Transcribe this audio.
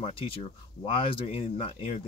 My teacher, why is there not anything?